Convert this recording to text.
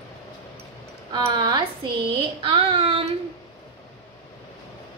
आ से आम।